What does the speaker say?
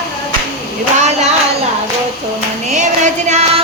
નથી. વાલા લાગો છો મને વ્રજના.